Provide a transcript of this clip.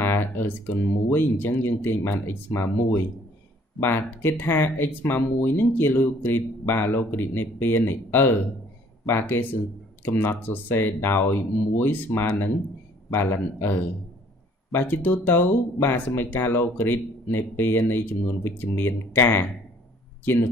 E ស្គុណ1អញ្ចឹងយើងទាញបាន x ស្មើ1។ បាទគេថា x ស្មើ1ហ្នឹងជាឡូហ្គារីតបាទឡូហ្គារីតនៃពៀនៃ e បាទគេកំណត់សរសេរដោយ1ស្មើនឹងបាទ ln e។ បាទជាទូទៅបាទសមីការឡូហ្គារីតនៃពៀនៃចំនួនវិជ្ជមាន k ជា